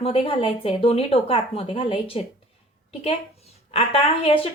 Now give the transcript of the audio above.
मध्ये घालायचे, दोन्ही टोकं आतमध्ये घालायचे. ठीक आहे. आता हे असे.